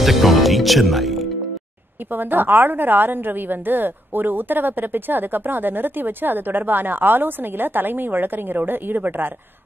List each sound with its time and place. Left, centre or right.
0.0 s music: centre
2.1 s a woman's voice: right